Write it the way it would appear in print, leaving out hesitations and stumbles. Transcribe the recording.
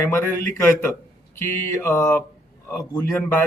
Primarily कळतं की गुलियन.